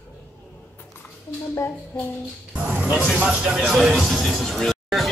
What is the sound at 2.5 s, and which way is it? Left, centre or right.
Speech, right.